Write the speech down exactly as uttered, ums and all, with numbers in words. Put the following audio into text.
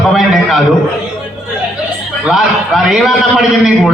ఏం కాదు. వారు వారు ఏమన్నప్పటికీ కూడా.